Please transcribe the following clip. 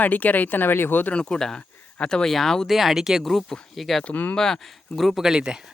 ಅಡಿಕೆ ರೈತನ ಬಳಿ ಹೋದ್ರೂ ಕೂಡ ಅಥವಾ ಯಾವುದೇ ಅಡಿಕೆ ಗ್ರೂಪ್, ಈಗ ತುಂಬ ಗ್ರೂಪ್ಗಳಿದೆ.